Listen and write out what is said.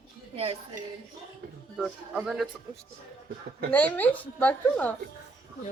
Yersin. Dur. Az önce tutmuştum. Neymiş? Baktın mı?